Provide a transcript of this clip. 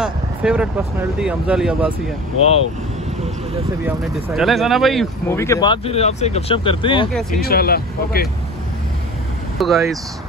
Favourite personality Hamza Ali Abbasi है। Wow. तो इस वजह से भी हमने डिसाइड। चलें सना भाई, मूवी के बाद फिर आपसे गपशप करते हैं इंशाल्लाह। ओके। तो गाइस।